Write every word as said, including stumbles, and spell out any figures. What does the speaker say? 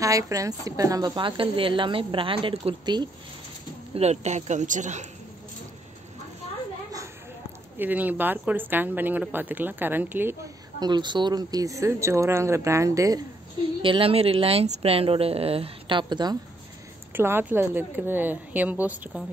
Hi friends, இப்போ நம்ம பார்க்குறது எல்லாமே பிராண்டட் குர்த்தி. இதில் டேக் காமிச்சிடறேன். இது நீங்கள் பார்கோடு ஸ்கேன் பண்ணி கூட பார்த்துக்கலாம். கரண்ட்லி உங்களுக்கு ஷோரூம் பீஸு, ஜோராங்கிற பிராண்டு, எல்லாமே ரிலையன்ஸ் பிராண்டோட டாப்பு தான். கிளாத்தில் அதில் இருக்கிற எம்போஸ்டு காமி.